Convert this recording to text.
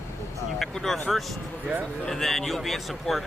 Ecuador first, and then you'll be in support of